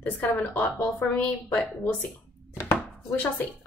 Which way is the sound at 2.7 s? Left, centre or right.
Left.